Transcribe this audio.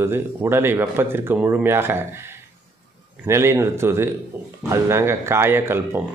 உடலை வெப்பத்திற்கு முழுமையாக நிலைநிறுத்துவது, அதுதாங்க காயகல்பம்.